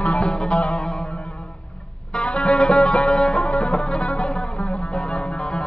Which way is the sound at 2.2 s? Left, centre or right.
Left.